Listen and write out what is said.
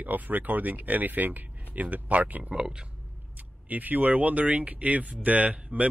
Of recording anything in the parking mode. If you were wondering if the